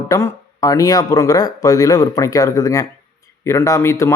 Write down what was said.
மாவட்டம் அணியாபுரங்கிற பகுதியில் விற்பனைக்காக இருக்குதுங்க. இரண்டாம் ஈத்து.